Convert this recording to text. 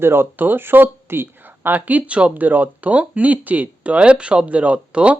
অর্থ সত্যি। আকিদ শব্দের অর্থ নিশ্চিত। টয়েব শব্দের অর্থ।